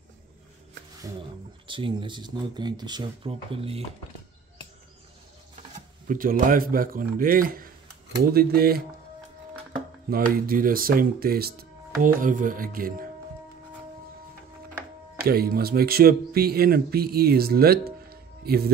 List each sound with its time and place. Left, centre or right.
1.7 s speech: centre
6.0 s a man's voice: right
10.0 s a man's voice: right
15.2 s a man's voice: right